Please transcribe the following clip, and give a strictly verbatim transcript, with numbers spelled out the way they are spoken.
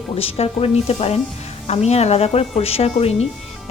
পরিষ্কার করে নিতে পারেন। আমি আর আলাদা করে পরিষ্কার করিনি।